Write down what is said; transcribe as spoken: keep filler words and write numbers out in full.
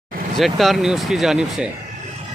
Z are news की जानिब से।